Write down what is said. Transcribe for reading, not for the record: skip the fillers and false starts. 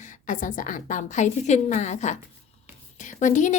อาจารย์จะอ่านตามไพ่ที่ขึ้นมาค่ะ วันที่ใน